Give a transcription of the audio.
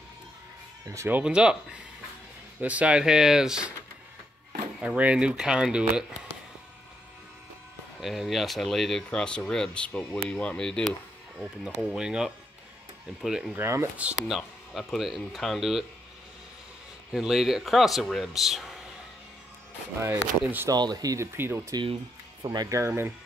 And she opens up. This side has, I ran new conduit. And yes, I laid it across the ribs, but what do you want me to do? Open the whole wing up and put it in grommets? No, I put it in conduit and laid it across the ribs. I installed a heated pitot tube for my Garmin.